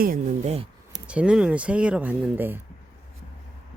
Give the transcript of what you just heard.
였는데 제 눈에는 세 개로 봤는데.